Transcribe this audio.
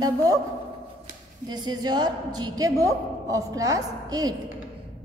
The book. This is your GK book of class 8.